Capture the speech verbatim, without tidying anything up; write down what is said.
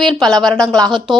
பல வருடங்களாக.